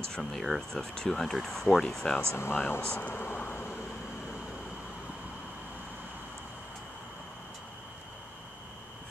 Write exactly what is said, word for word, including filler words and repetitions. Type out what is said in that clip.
From the Earth of two hundred forty thousand miles.